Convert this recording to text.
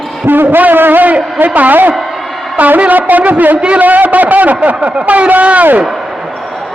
คิวควายมาให้เต๋า เต๋านี่รับบอลก็เสียงกรี๊ดเลยเต๋าต้นไม่ได้